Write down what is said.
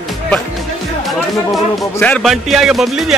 Bablu Bablu Bablu. Sir Bunty आ गया, बबली भी।